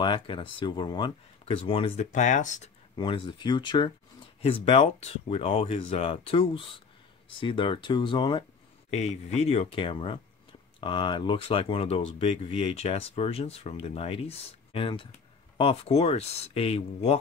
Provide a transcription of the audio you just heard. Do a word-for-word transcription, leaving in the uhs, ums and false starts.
Black and a silver one, because one is the past, one is the future. His belt with all his uh, tools. See, there are tools on it. A video camera. Uh, it looks like one of those big V H S versions from the nineties. And of course, a walk.